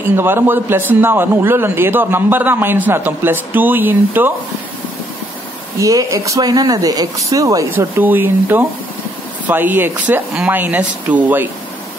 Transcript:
இங்க வரும்போது பிளஸ் தான் வரணும், உள்ள ஏதோ ஒரு நம்பர் தான் மைனஸ் அர்த்தம். Plus 2 into a x y என்னது x y. So 2 into 5x minus 2y.